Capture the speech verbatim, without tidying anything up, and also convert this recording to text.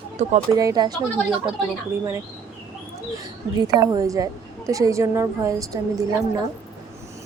তো কপিরাইট আসলে ভিডিওটা পুরোপুরি মানে বৃথা হয়ে যায়, তো সেই জন্য আর ভয়েসটা আমি দিলাম না।